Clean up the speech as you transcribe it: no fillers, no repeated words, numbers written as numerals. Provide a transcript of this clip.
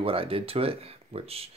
What I did to it, which